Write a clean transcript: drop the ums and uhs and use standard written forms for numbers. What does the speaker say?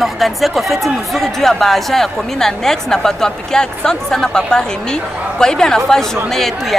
Organiser ko fête mzuri juu ya ba agent ya commune annexe na patwampikia. Asante sana Papa Remy kwa hivi anafaa journée yetu ya.